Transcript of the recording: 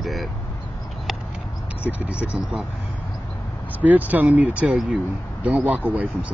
That 6:56 on the clock. Spirit's telling me to tell you, don't walk away from something.